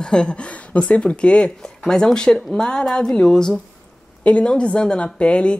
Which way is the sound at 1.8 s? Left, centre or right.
Centre.